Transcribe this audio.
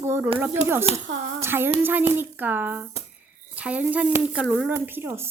롤러 필요 없어. 가. 자연산이니까 롤러는 필요 없어.